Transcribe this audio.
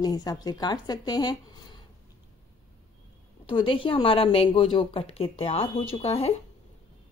हिसाब से काट सकते हैं। तो देखिए हमारा मैंगो जो कट के तैयार हो चुका है।